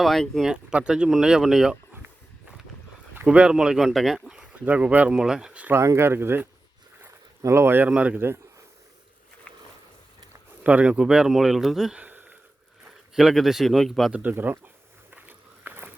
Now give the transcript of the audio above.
வாங்கிக்கோங்க. 10 முன்னையோ முன்னையோ. குபேர மூலைக்கு வந்துட்டேங்க. இதான் குபேர மூலை. ஸ்ட்ராங்காக இருக்குது, நல்லா உயரமாக இருக்குது. பாருங்கள், குபேர மூலையிலிருந்து கிழக்கு திசையை நோக்கி பார்த்துட்ருக்குறோம்.